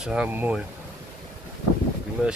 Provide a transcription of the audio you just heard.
المهم.